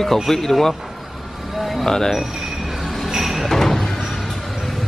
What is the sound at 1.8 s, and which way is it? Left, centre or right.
Speech, centre.